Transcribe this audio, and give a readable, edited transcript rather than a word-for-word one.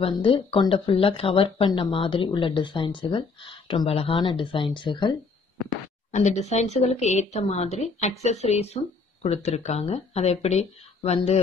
வந்து கொண்ட ஃபுல்லாக கவர் பண்ண மாதிரி உள்ள டிசைன்ஸுகள், ரொம்ப அழகான டிசைன்ஸுகள். அந்த டிசைன்ஸுகளுக்கு ஏற்ற மாதிரி அக்சசரிஸும் கொடுத்துருக்காங்க. அதை எப்படி வந்து